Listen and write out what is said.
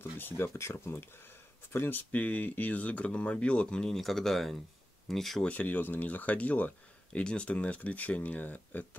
Для себя почерпнуть. В принципе, из игр на мобилок мне никогда ничего серьезно не заходило. Единственное исключение — это